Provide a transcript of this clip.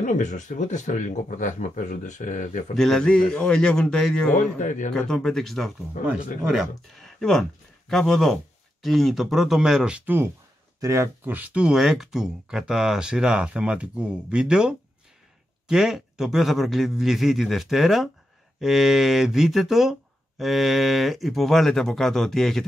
Νομίζω, ούτε στο ελληνικό πρωτάθλημα παίζονται σε διαφορετικές. Δηλαδή όλοι έχουν τα ίδια, Όλοι τα ίδια, ναι. 105-68. Μάλιστα, ωραία. Λοιπόν, κάπου εδώ κλείνει το πρώτο μέρος του 36ου κατά σειρά θεματικού βίντεο και το οποίο θα προβληθεί τη Δευτέρα. Δείτε το, υποβάλλετε από κάτω ότι έχετε.